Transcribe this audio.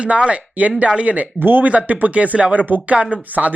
നാളെ എൻ്റെ അളിയനെ ഭൂമി തട്ടിപ്പ് കേസിൽ അവർ പൊക്കാനും സാധ്യത.